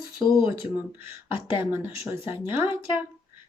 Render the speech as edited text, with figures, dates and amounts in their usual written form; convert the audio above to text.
Соціумом. А тема нашого заняття.